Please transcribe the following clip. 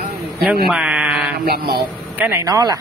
Nhưng mà 251. Cái này nó là.